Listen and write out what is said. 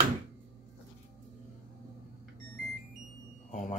Oh my.